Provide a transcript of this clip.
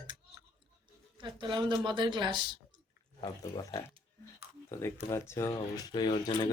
আর তাহলে আমাদের মদের গ্লাস। ফালতু কথা। তো দেখতে পাচ্ছ অবশ্যই ওর জন্য।